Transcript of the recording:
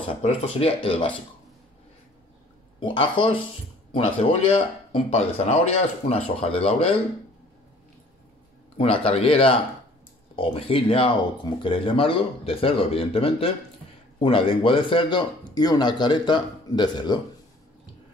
Pero esto sería el básico. Ajos, una cebolla, un par de zanahorias, unas hojas de laurel, una carrillera o mejilla o como queréis llamarlo, de cerdo evidentemente, una lengua de cerdo y una careta de cerdo.